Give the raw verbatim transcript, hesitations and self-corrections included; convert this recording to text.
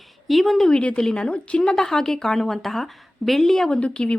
ಈ ಒಂದು ವಿಡಿಯೋದಲ್ಲಿ ನಾನು ಚಿನ್ನದ ಹಾಗೆ ಕಾಣುವಂತಹ ಬೆಳ್ಳಿಯ ಒಂದು ಕಿವಿ.